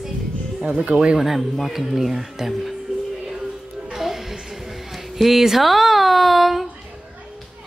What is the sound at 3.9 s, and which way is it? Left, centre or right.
Music, centre.